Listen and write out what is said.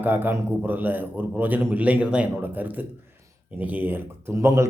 அக்கான்னு கூப்பிட்றதுல ஒரு பிரயோஜனம் இல்லைங்கிறது தான் என்னோடய கருத்து. இன்றைக்கி துன்பங்கள்.